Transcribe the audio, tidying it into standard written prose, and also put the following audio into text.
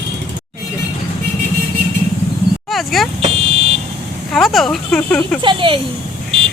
আজকে খাওয়া তো ইচ্ছা নেই।